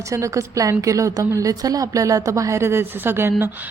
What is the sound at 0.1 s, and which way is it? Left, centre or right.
A woman's voice, right.